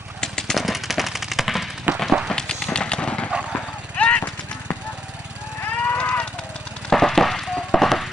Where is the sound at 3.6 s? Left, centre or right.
Left.